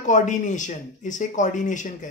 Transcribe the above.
Coordination, इसे coordination कहते हैं।